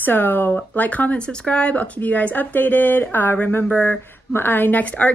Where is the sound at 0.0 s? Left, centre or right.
Left.